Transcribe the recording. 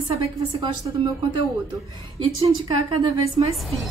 Saber que você gosta do meu conteúdo e te indicar cada vez mais vídeos.